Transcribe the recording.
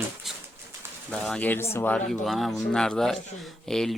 Daha gerisi var gibi ha. Bunlar da el.